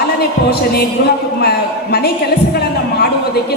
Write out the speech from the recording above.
ಪಾಲನೆ ಪೋಷಣೆ, ಗೃಹ ಮನೆ ಕೆಲಸಗಳನ್ನು ಮಾಡುವುದಕ್ಕೆ.